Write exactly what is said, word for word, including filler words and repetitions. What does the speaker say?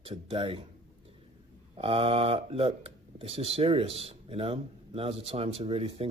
Today. Uh, look, this is serious, you know. Now's the time to really think.